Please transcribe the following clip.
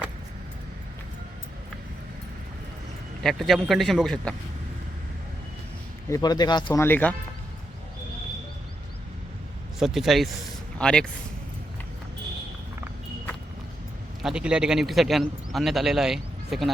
ट्रॅक्टरची आपण कंडिशन बघू शकता. हे परत एक हा सोनालिका 47 RX, हा देखील या ठिकाणी विक्रीसाठी आणण्यात आलेला आहे. सेकंड.